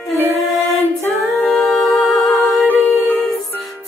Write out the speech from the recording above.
And that is